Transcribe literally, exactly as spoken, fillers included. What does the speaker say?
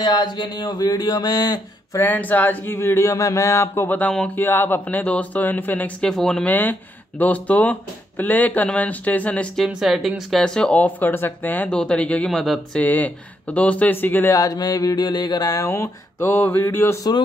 आज के new video में। फ्रेंड्स, आज की वीडियो में मैं आपको बताऊंगा कि आप अपने दोस्तों इन्फिनिक्स के फ़ोन में दोस्तों play conversation scheme settings कैसे ऑफ कर सकते हैं दो तरीके की मदद से। तो दोस्तों इसी के लिए आज मैं ये वीडियो लेकर आया हूँ। तो वीडियो शुरू।